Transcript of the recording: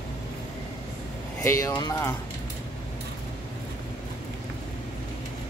Hell nah.